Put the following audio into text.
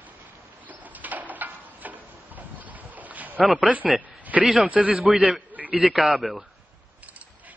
Áno, presne. Krížom cez izbu ide kábel.